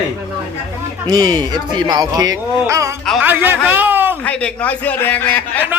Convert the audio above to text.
นี่ FC มาเอาเค้ก เอาเฮียทอง ให้เด็กน้อยเสื้อแดงเลย เด็กน้